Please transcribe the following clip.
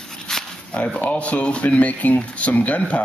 I've also been making some gunpowder.